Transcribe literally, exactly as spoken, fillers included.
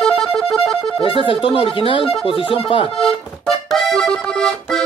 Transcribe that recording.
Este es el tono original, posición fa.